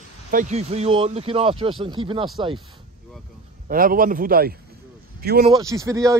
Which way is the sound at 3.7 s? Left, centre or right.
Right.